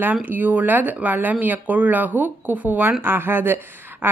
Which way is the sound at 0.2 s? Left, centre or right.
Right.